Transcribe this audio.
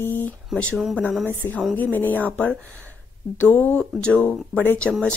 Mushroom बनाना मैं सिखाऊंगी। मैंने यहाँ पर 2 जो बड़े चम्मच।